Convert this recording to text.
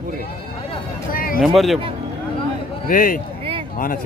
Number చెప్పు. రే. మన.